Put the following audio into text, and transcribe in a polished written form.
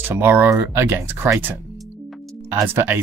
tomorrow against Creighton. As for